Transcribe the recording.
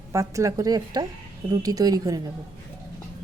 পাতলা করে একটা রুটি তৈরি করে নেব।